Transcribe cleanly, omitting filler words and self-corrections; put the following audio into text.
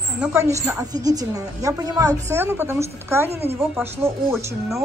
Ну, конечно, офигительное. Я понимаю цену, потому что ткани на него пошло очень много.